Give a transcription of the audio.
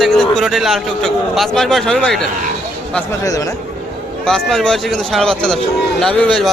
কিন্তু পুরোটাই লাল টুকটুক। 5 মাস বয়স হবে ভাই এটা? 5 মাস হয়ে যাবে না? 5 মাস বয়সে কিন্তু ষাঁড় বাচ্চা দর্শক। নাভিও বেশ।